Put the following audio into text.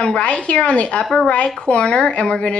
Right here on the upper right corner, and we're going to